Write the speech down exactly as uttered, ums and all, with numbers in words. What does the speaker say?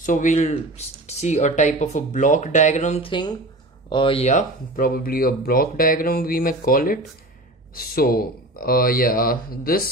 So we'll see a type of a block diagram thing. Uh, yeah, probably a block diagram we may call it. So, uh, yeah, this.